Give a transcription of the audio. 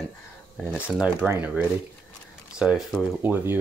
And it's a no-brainer really. So for all of you